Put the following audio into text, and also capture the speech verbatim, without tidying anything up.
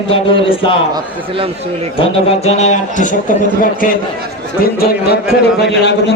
জাদুল ইসলাম। ভাবতেছিলাম চলে। ধন্যবাদ জানাই আটটি সত্য প্রতিপক্ষের তিনজন দক্ষ রেফারির আগমন।